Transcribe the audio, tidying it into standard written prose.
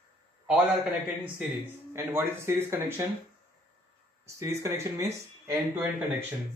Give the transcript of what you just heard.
All are connected in series. And what is the series connection? Series connection means end-to-end connection.